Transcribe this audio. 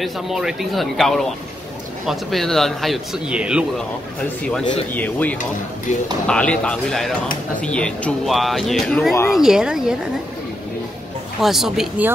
什么 rating 是很高的哇。哇，这边的人还有吃野鹿的哦，很喜欢吃野味哦，打猎打回来的哦，那些野猪啊、野鹿啊。野了野了呢。哇，so big，你要。